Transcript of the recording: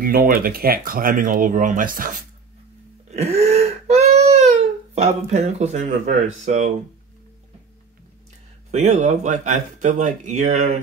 Ignore the cat climbing all over all my stuff. Five of Pentacles in reverse. So for your love life, I feel like you're